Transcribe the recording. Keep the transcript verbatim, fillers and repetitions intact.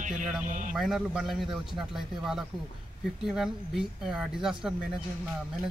తిరగడము, మైనర్లు బండ్ల మీద వచ్చినట్లయితే వాళ్ళకు fifty one B disaster manage manage.